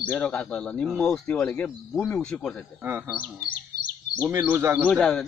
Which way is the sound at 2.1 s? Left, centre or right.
Centre.